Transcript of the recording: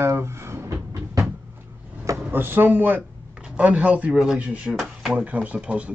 Have a somewhat unhealthy relationship when it comes to poster.